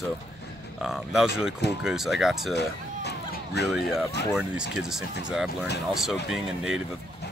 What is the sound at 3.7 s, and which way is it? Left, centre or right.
Speech, centre.